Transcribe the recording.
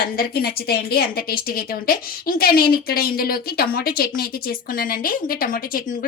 అందరికీ నచ్చుతాయండి, అంత టేస్టీగా అయితే ఉంటాయి. ఇంకా నేను ఇక్కడ ఇందులోకి టమాటో చట్నీ అయితే చేసుకున్నానండి. ఇంకా టమాటో చట్నీ కూడా.